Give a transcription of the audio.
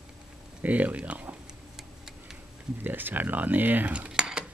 There we go. Get that started on there.